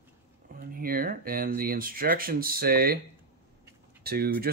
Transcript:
On here, and the instructions say to